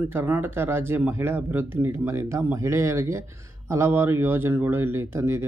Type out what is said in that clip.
ಕರ್ನಾಟಕ ರಾಜ್ಯ ಮಹಿಳಾ ಅಭಿವೃದ್ಧಿ ನಿಗಮದಿಂದ ಮಹಿಳೆಯರಿಗೆ ಹಲವಾರು ಯೋಜನೆಗಳು ಇಲ್ಲಿ ತಂದಿದೆ.